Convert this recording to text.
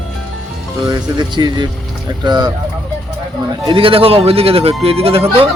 তো এসে দেখছি যে একটা, মানে এদিকে দেখো বাবু, এদিকে দেখো, একটু এদিকে দেখো তো।